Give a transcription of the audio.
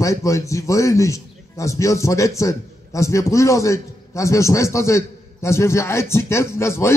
Wollen. Sie wollen nicht, dass wir uns vernetzen, dass wir Brüder sind, dass wir Schwestern sind, dass wir für ein Ziel kämpfen, das wollen.